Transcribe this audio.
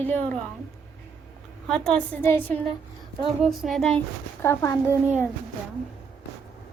Biliyorum. Hatta size şimdi Roblox neden kapandığını yazacağım.